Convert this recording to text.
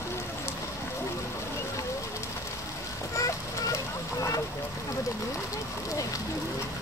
Aber der Löwe.